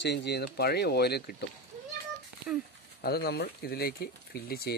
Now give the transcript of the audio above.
Change ചെയ്യുന്ന പഴയ oil കിട്ടും. അത് നമ്മൾ ഇതിലേക്ക് ഫില്ല് ചെയ്ത്.